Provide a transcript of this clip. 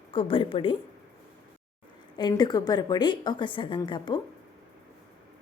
కొబ్బరి పొడి, ఎండు కొబ్బరి పొడి ఒక సగం కప్పు.